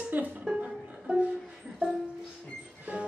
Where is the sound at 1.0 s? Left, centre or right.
Right.